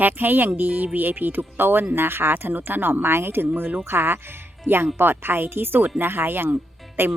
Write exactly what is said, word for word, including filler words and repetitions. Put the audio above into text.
พ็คให้อย่างดี วี ไอ พี ทุกต้นนะคะ ทนุถนอมไม้ให้ถึงมือลูกค้าอย่างปลอดภัยที่สุดนะคะ อย่างเต็ม